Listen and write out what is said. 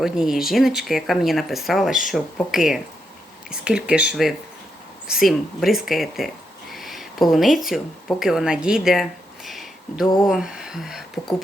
Однієї жіночки, яка мені написала, що поки скільки ж ви всім бризкаєте полуницю, поки вона дійде до покупки.